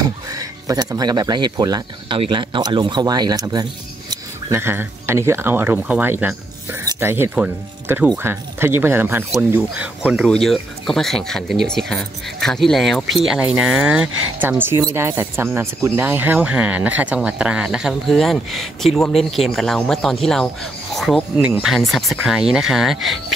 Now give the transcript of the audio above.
ประชาสัมพันธ์กันแบบไร้เหตุผลละเอาอีกละเอาอารมณ์เข้าว่าอีกแล้วค่ะเพื่อน นะคะ อันนี้คือเอาอารมณ์เข้าว่าอีกละ ไร้เหตุผลก็ถูกค่ะ ถ้ายิ่งประชาสัมพันธ์คนอยู่คนรู้เยอะก็มาแข่งขันกันเยอะสิคะคราวที่แล้วพี่อะไรนะจำชื่อไม่ได้แต่จำนามสกุลได้ห้าวหาญนะคะ จังหวัดตราดนะคะเพื่อนๆที่ร่วมเล่นเกมกับเราเมื่อตอนที่เราครบ 1,000 Subscribe นะคะ